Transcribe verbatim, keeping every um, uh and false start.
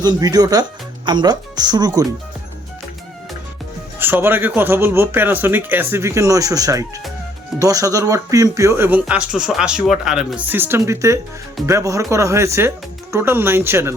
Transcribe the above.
ভিডিওটা আমরা শুরু করি। সবার আগে কথা বলবো প্যানাসোনিক এসইভিকে নয়শো ষাট, দশ হাজার ওয়াট পিএমপিও এবং আটশো আশি ওয়াট আরএমএস। সিস্টেমটিতে ব্যবহার করা হয়েছে total nine channel.